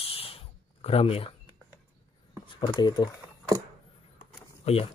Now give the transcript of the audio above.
gram ya, seperti itu. Oh ya,